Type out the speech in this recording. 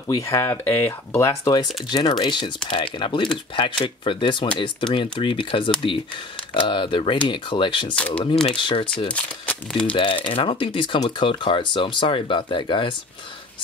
We have a Blastoise Generations pack, and I believe the pack trick for this one is 3 and 3 because of the Radiant collection. So let me make sure to do that. And I don't think these come with code cards, so I'm sorry about that, guys.